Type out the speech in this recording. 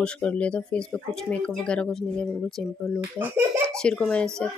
Wash कर लिया था। फेस पे कुछ मेकअप वगैरह कुछ नहीं किया, बिल्कुल सिंपल लुक है। सिर को मैंने इससे।